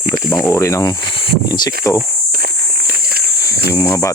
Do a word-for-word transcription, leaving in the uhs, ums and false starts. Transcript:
Iba't ibang uri ng insekto. Yung mga bata.